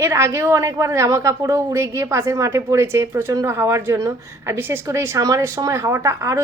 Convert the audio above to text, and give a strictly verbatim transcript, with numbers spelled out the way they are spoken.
এর আগেও অনেকবার জামা কাপড়ও উড়ে গিয়ে পাশের মাঠে পড়েছে প্রচণ্ড হাওয়ার জন্য। আর বিশেষ করে এই সামারের সময় হাওয়াটা আরও।